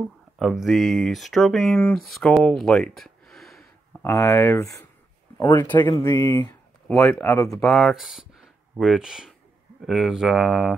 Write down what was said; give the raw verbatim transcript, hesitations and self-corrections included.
Of the Strobing Skull Light. I've already taken the light out of the box, which is uh,